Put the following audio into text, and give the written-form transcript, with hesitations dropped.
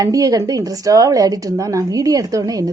வண்டியை கண்டு இன்ட்ரெஸ்டாக விளையாடிட்டு இருந்தான். நான் வீடியோ எடுத்த உடனே என்ன.